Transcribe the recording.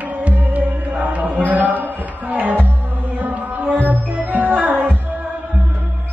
ขอบคุณนะครับ แค่เพียงอยากจะได้ฟัง